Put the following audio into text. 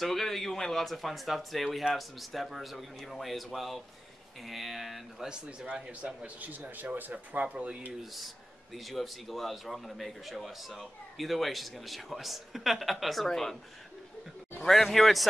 So we're going to be giving away lots of fun stuff today. We have some steppers that we're going to be giving away as well. And Leslie's around here somewhere, so she's going to show us how to properly use these UFC gloves, or I'm going to make her show us. So either way, she's going to show us. Some fun. Right, I'm here with